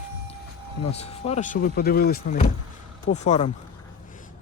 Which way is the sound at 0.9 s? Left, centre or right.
Centre.